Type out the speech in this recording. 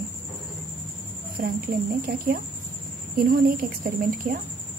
Franklin ने क्या किया, इन्होंने एक एक्सपेरिमेंट किया।